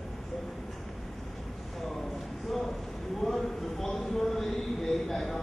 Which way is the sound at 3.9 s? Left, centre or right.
Centre.